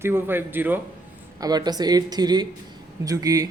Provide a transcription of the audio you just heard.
5550, আবার একটা আছে 83 জুকি।